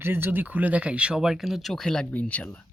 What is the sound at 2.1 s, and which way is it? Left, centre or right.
Speech, left.